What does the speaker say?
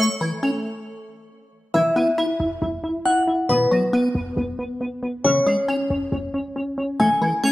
(no speech)